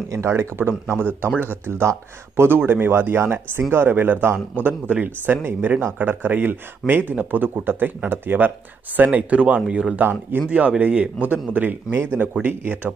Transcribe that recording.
என்று அழைக்கப்படும் நமது தமிழகத்தில்தான். பொது உடைமைவாதியான சிங்காரவேலர் தான் முதன் முதலில் சென்னை மெரினா கடற்கரையில் மே தின பொதுக்கூட்டத்தை நடத்தியவர். சென்னை திருவான்மியூரில் தான் இந்தியாவிலேயே முதன் முதலில் மே தின கொடி ஏற்றப்பட்டது.